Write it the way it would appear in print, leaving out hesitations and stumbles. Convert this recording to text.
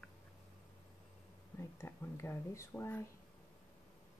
Make that one go this way.